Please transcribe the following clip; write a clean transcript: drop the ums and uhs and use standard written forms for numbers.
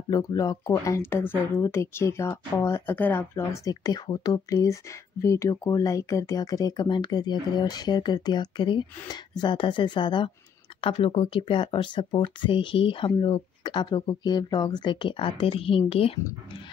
आप लोग व्लॉग को एंड तक ज़रूर देखिएगा और अगर आप व्लॉग्स देखते हो तो प्लीज़ वीडियो को लाइक कर दिया करें, कमेंट कर दिया करें और शेयर कर दिया करें ज़्यादा से ज़्यादा। आप लोगों के प्यार और सपोर्ट से ही हम लोग आप लोगों के व्लॉग्स लेके आते रहेंगे।